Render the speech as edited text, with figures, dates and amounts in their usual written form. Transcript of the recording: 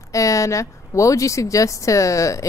And what would you suggest to